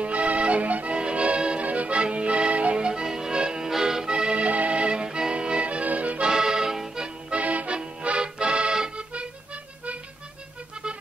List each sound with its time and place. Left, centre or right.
0.0 s music: right
0.9 s music: right
6.3 s music: centre
7.2 s accordion: right